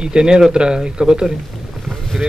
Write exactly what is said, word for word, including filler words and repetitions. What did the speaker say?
Y tener otra escapatoria.